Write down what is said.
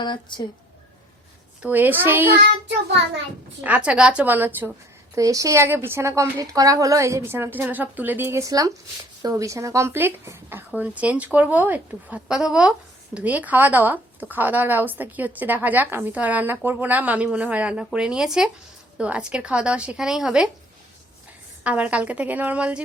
বানাচ্ছে। তো এসেই আচ্ছা, গাছও বানাচ্ছ। তো এসেই আগে বিছানা কমপ্লিট করা হলো। এই যে বিছানা টিছানা সব তুলে দিয়ে গেছিলাম, তো বিছানা কমপ্লিট। এখন চেঞ্জ করব, একটু হাত পা ধোবো, ধুয়ে খাওয়া দাওয়া। তো খাওয়া দাওয়ার ব্যবস্থা কি হচ্ছে দেখা যাক। আমি তো আর রান্না করবো না, মামি মনে হয় রান্না করে নিয়েছে। তো আজকের খাওয়া দাওয়া সেখানেই হবে, আবার কালকে থেকে নর্মাল।